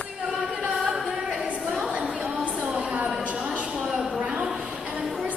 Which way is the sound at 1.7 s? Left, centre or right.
Centre.